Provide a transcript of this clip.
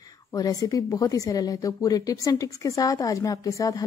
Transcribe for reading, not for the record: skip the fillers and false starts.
और रेसिपी बहुत ही सरल है। तो पूरे tips and tricks के साथ आज मैं आपके साथ।